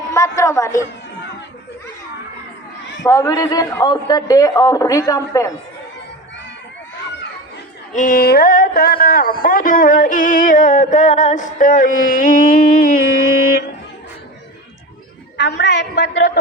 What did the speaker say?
একমাত্র মালিক। Sovereign of the Day of Recompense. إياك نعبد وإياك نستعين. আমরা একমাত্র।